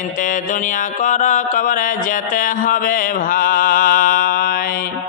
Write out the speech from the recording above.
দুনিয়া কর, কবরে যেতে হবে ভাই।